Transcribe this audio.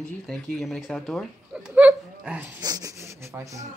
Thank you, Yemenix Outdoor. If I can.